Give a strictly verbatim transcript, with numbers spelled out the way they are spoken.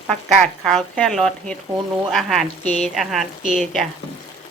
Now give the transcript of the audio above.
ผักกาดขาวแครอทเห็ดหูหนูอาหารเจ อาหารเจจ้ะ